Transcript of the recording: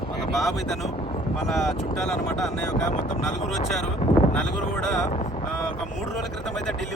వాళ్ళ బాబు ఇతను, వాళ్ళ చుట్టాలన్నమాట. అన్నయ్య ఒక మొత్తం నలుగురు వచ్చారు. నలుగురు కూడా ఒక 3 రోజుల క్రితం అయితే ఢిల్లీ.